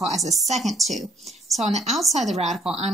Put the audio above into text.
As a second 2. So on the outside of the radical, I'm